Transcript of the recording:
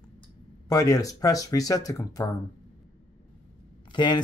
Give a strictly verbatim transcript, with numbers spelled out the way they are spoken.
But yeah, just press reset to confirm. Then